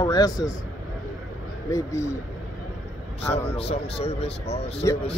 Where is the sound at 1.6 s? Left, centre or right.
Centre.